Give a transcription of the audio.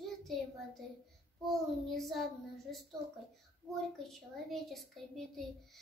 Света и воды, полон внезапно жестокой, горькой человеческой беды.